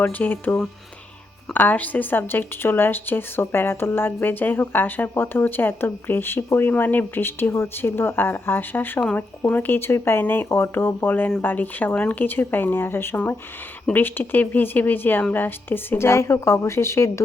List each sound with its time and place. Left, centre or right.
0.0 s speech: left
1.5 s speech: left